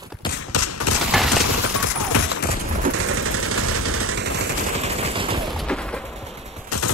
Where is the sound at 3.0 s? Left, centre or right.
Right.